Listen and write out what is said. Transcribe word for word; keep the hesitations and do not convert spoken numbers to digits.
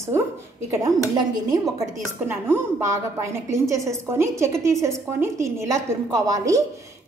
ఇక్కడ ముల్లంగిని ఒకటి తీసుకున్నాను. బాగా పైన క్లీన్ చేసేసుకొని చెక్కు తీసేసుకొని దీన్ని ఇలా తురుముకోవాలి.